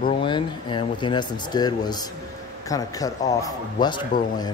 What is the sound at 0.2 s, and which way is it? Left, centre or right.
Speech, left.